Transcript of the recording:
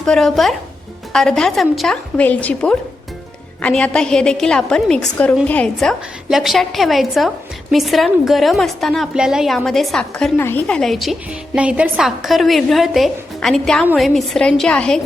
बरोबर अर्धा चमचा वेलची पूड आणि आता हे देखील आपण मिक्स करून घ्यायचं. लक्षात ठेवायचं, मिश्रण गरम असताना आपल्याला यामध्ये साखर नाही घालायची, नाहीतर साखर विरघळते आणि त्यामुळे मिश्रण जे आहे.